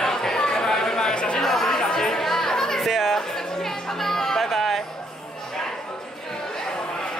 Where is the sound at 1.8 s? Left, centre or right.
Left.